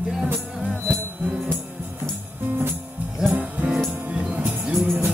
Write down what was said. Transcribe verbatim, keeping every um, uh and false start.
Gather round that river, that great big beautiful.